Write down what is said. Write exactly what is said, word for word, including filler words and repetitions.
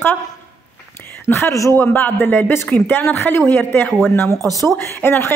نخرجوا من بعد البسكوي نتاعنا، نخليوه يرتاح ونقصوه. أنا.